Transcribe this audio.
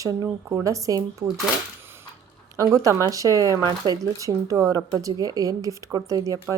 ಕೂಡ ಸೇಮ್ ಪೂಜೆ. ಹಂಗೂ ತಮಾಷೆ ಮಾಡ್ತಾಯಿದ್ಲು ಚಿಂಟು ಅವ್ರ ಅಪ್ಪಾಜಿಗೆ, ಏನು ಗಿಫ್ಟ್ ಕೊಡ್ತಾಯಿದ್ಯಪ್ಪ?